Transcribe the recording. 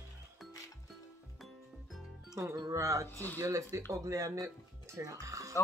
Right, you left the ugly and the...